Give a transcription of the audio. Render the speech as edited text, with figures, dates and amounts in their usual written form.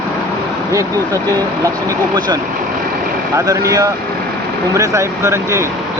एक दिवसाचे लाक्षणिक उपोषण आदरणीय कुमरे साहेब करंजे.